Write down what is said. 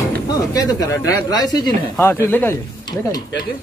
हाँ, क्या तो कर रहा है, ड्राई सीजन है। हाँ ठीक, लेके आइए, लेके आइए।